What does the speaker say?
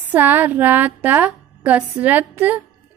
सा रा ता कसरत।